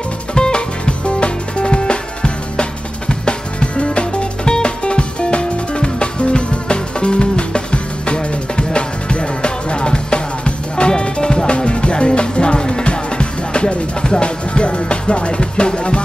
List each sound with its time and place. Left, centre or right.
0.3 s music: left